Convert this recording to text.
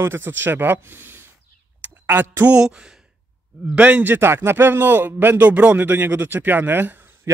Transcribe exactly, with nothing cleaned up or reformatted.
Te co trzeba. A tu będzie tak, na pewno będą brony do niego doczepiane.